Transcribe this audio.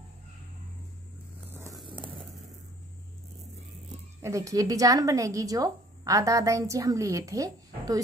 ये देखिए डिजाइन बनेगी जो आधा आधा इंची हम लिए थे, तो।